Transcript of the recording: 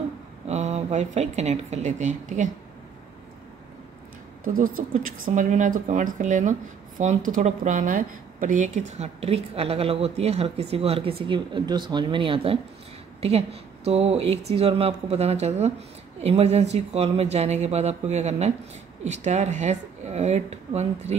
Wifi connect कर लेते हैं, ठीक है। तो दोस्तों कुछ समझ में ना आए तो कमेंट्स कर लेना। फ़ोन तो थोड़ा पुराना है, पर ये कि ट्रिक अलग अलग होती है, हर किसी को हर किसी की जो समझ में नहीं आता है, ठीक है। तो एक चीज़ और मैं आपको बताना चाहता था, इमरजेंसी कॉल में जाने के बाद आपको क्या करना है, *#813।